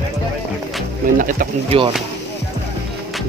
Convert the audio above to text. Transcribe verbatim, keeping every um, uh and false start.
May nakita kong Dior.